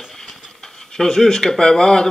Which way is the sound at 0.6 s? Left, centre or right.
Centre.